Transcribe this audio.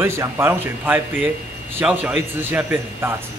会想白龙选拍鳖，小小一只，现在变很大只。